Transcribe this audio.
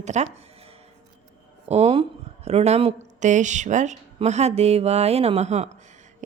ನಂತರ ಓಂ ಋಣಮುಕ್ತೇಶ್ವರ್ ಮಹಾದೇವಾಯ ನಮಃ.